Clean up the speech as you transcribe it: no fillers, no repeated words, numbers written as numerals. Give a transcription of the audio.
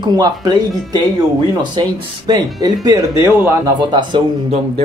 Com a Plague Tale Innocence. Bem, ele perdeu lá na votação.